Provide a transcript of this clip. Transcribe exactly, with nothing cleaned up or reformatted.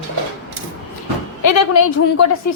এই দেখুন, এই ঝুমকোটা।